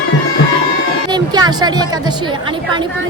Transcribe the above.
नेमकी आषाढी एकादशी आहे आणि पाणीपुरी.